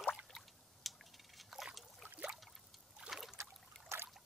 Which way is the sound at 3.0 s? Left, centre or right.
Centre.